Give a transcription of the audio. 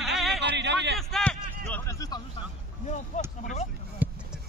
Davide.